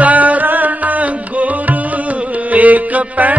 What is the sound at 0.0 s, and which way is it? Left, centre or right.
Music, right.